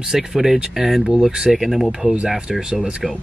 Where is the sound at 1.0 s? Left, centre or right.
Right.